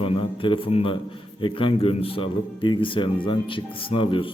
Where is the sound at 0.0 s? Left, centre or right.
Left.